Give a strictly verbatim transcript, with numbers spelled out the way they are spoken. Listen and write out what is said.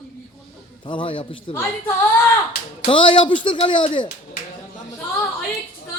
Talha yapıştır. Haydi Taha. Taha yapıştır kaleye hadi. Taha ayak içi Taha.